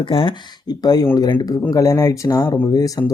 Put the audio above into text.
இருக்கேன். இப்போ இவங்களுக்கு ரெண்டு பேருக்கும் கல்யாணம் ஆயிடுச்சுன்னா ரொம்பவே சந்தோஷம்.